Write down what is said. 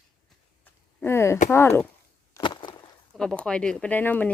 เออพ่อลูก ก็บ่คอยดื้อไปได้เนาะมื้อนี้